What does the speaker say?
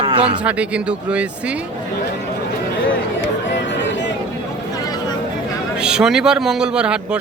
গঞ্জ হাটে কিন্তু রয়েছি। শনিবার মঙ্গলবার হাট।